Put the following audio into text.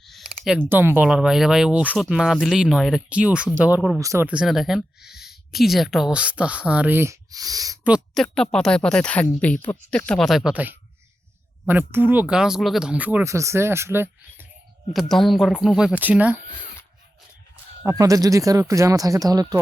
একদম বলার বাইরে ভাই, ওষুধ না দিলেই নয়। এটা কি ওষুধ ব্যবহার করে বুঝতে পারতেছি না। দেখেন কি যে একটা অবস্থা, আরে প্রত্যেকটা পাতায় পাতায় থাকবেই, প্রত্যেকটা পাতায় পাতায়, মানে পুরো গাছগুলোকে ধ্বংস করে ফেলছে। আসলে এটা দমন করার কোনো উপায় পাচ্ছি না। আপনাদের যদি কারো একটু জানা থাকে তাহলে একটু।